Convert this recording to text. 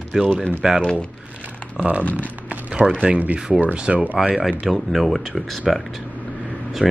Build and battle card thing before, so I don't know what to expect. So we're